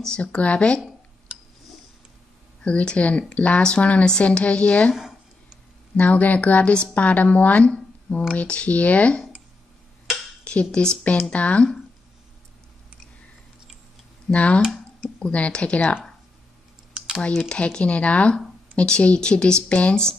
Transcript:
So grab it, hook it to the last one on the center here. Now we're going to grab this bottom one, move it here, keep this band down. Now we're going to take it out. While you're taking it out, make sure you keep these bands.